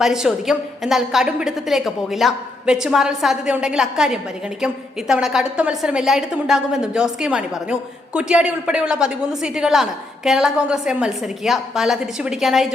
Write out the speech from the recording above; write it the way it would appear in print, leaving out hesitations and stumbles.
പരിശോധിക്കും. എന്നാൽ കടും പിടുത്തത്തിലേക്ക് പോകില്ല. വെച്ചുമാറൽ സാധ്യതയുണ്ടെങ്കിൽ അക്കാര്യം പരിഗണിക്കും. ഇത്തവണ കടുത്ത മത്സരം എല്ലായിടത്തും ഉണ്ടാകുമെന്നും ജോസ് കെ മാണി പറഞ്ഞു. കുറ്റ്യാടി ഉൾപ്പെടെയുള്ള 13 സീറ്റുകളിലാണ് കേരള കോൺഗ്രസ് എം മത്സരിക്കുക. പാലാ തിരിച്ചുപിടിക്കാനായി.